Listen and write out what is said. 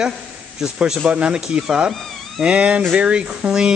Just push a button on the key fob, and very clean.